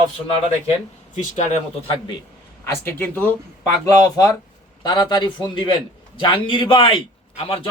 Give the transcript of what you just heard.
অপশনালটা দেখেন, ফিশ কার্ডের মতো থাকবে। আজকে কিন্তু পাগলা অফার, তাড়াতাড়ি ফোন দিবেন। জাহাঙ্গীর ভাই আমার।